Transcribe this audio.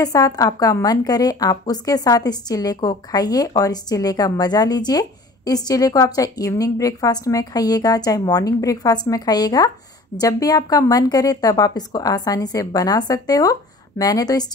के साथ आपका मन करे आप उसके साथ इस चिल्ले को खाइए और इस चिल्ले का मज़ा लीजिए। इस चिल्ले को आप चाहे इवनिंग ब्रेकफास्ट में खाइएगा, चाहे मॉर्निंग ब्रेकफास्ट में खाइएगा, जब भी आपका मन करे तब आप इसको आसानी से बना सकते हो। मैंने तो इस